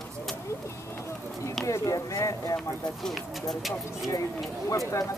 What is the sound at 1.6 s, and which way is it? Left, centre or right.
Speech, left.